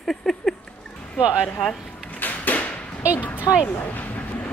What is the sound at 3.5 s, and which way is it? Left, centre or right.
Speech, left.